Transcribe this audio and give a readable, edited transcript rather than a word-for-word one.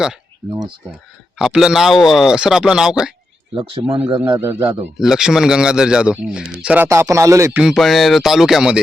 नमस्कार. आपलं नाव सर, आपलं नाव काय? लक्ष्मण गंगाधर जाधव. लक्ष्मण गंगाधर जाधव. सर, आता आपण आलेलो आहे पिंपळनेर तालुक्यामध्ये.